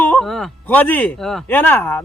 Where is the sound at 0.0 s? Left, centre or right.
Centre.